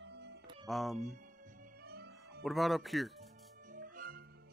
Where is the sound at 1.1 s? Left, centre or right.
Right.